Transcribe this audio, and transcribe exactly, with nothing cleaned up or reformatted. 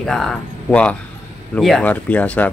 K A. Wah, luar biasa.